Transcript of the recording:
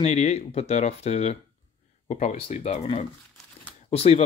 88, we'll put that off to, we'll probably sleeve that one up. We'll sleeve up.